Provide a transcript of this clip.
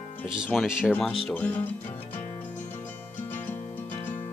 I just want to share my story.